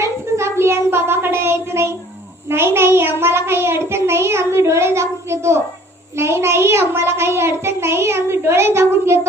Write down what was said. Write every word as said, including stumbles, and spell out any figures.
कसं आपली आणि बाबाकडे यायचं नाही. नाही नाही, आम्हाला काही अडचण नाही, आम्ही डोळे झाकून घेतो. नाही नाही, आम्हाला काही अडचण नाही, आम्ही डोळे झाकून घेतो.